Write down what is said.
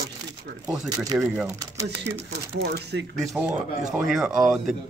Secrets. Four secrets. Here we go. Let's shoot for four secrets. These four here are the